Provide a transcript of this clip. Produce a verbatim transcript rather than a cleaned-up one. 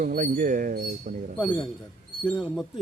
இவங்கெல்லாம் இங்கே இது பண்ணிக்கிறாங்க. பண்ணுங்க சார். இதனால் மொத்தம்.